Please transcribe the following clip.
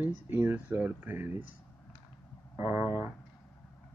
Y un solo penis.